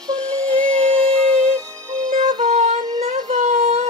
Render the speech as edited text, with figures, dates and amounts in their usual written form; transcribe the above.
For me, never, never.